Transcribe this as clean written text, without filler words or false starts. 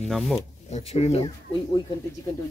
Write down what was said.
নামবো? অ্যাকচুয়ালি না। ওইখানটা যেখানটা।